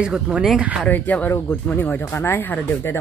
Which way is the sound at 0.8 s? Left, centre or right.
Left.